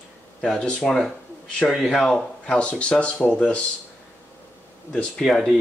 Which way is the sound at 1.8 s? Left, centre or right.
Centre.